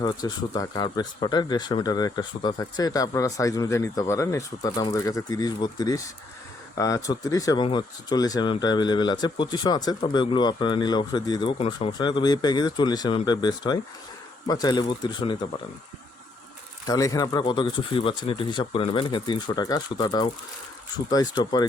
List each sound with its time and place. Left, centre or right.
0.0 s speech: centre
16.8 s speech: centre